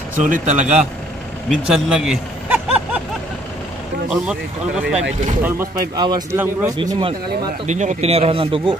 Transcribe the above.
Sulit talaga. Minsan lang eh. Almost 5 hours lang, bro. Di nyo ko tinirahan ng dugo.